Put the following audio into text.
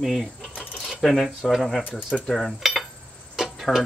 Me spin it so I don't have to sit there and turn.